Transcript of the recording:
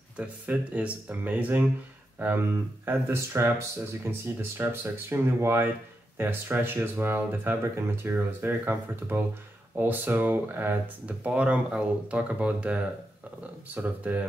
The fit is amazing. At the straps, as you can see, the straps are extremely wide. They are stretchy as well. The fabric and material is very comfortable. Also at the bottom, I'll talk about the sort of the